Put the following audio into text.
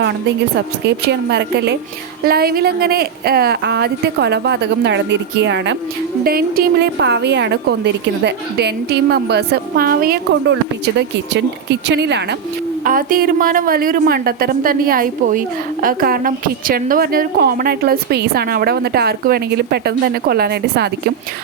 കാണുന്നതെങ്കിൽ സബ്സ്ക്രൈബ് ചെയ്യാൻ മറക്കല്ലേ. ലൈവിലങ്ങനെ ആദ്യത്തെ കൊലപാതകം നടന്നിരിക്കുകയാണ്. ഡെൻ ടീമിലെ പാവയാണ് കൊന്നിരിക്കുന്നത്. Den team members പാവയെ കൊണ്ട് ഒളിപ്പിച്ചത് കിച്ചണിലാണ്. ആ തീരുമാനം വലിയൊരു മണ്ടത്തരം തന്നെയായി പോയി. കാരണം കിച്ചൺ എന്ന് പറഞ്ഞൊരു കോമൺ ആയിട്ടുള്ള സ്പേസ് ആണ്. അവിടെ വന്നിട്ട് ആർക്ക് വേണമെങ്കിലും പെട്ടെന്ന് തന്നെ കൊല്ലാനായിട്ട് സാധിക്കും.